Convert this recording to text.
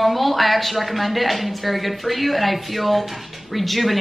I actually recommend it. I think it's very good for you and I feel rejuvenated.